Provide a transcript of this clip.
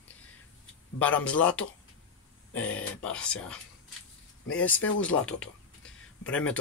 Барам злато. Е, па сега. Не е све у златото. Времето.